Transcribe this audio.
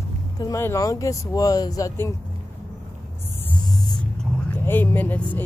Because my longest was, I think, 8 minutes.